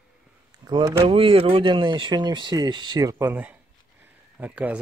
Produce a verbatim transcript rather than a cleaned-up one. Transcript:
Кладовые родины еще не все исчерпаны, оказывается.